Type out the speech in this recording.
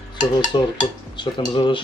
Цього сорту, що там залишилося.